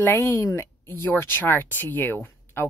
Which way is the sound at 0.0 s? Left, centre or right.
Left.